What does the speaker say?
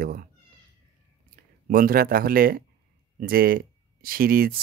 দেব। বন্ধুরা, তাহলে যে সিরিজ।